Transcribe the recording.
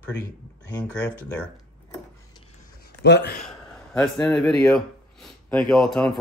Pretty handcrafted there. But that's the end of the video. Thank you all a ton for